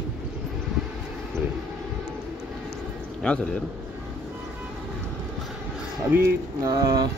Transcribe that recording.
यहाँ से ले ना। अभी।